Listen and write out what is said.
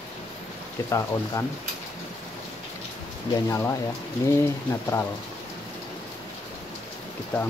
Kita on kan, dia nyala ya. Ini netral. Kita